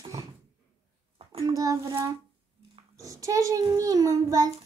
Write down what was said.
Dobra. Szczerze nie mam was.